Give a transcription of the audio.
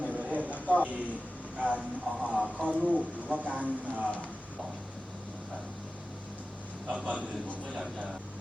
ในประเทศแล้วก็มีการคลอดลูกหรือว่าการ นะครับ ก่อนอื่นผมก็อยากจะ